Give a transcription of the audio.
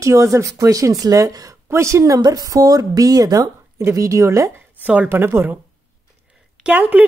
Yourself கொஷின்ஸில் question number 4B தான் இந்த வீடியோவில் சால்வ் பண்ண போகிறோம். Calculate.